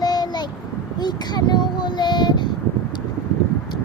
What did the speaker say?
Like ওইখানেও হলে।